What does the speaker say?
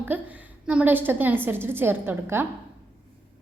നമുക്ക് നമ്മുടെ ഇഷ്ടത്തിനനുസരിച്ചിട്ട് ചേർത്ത് കൊടുക്കാം.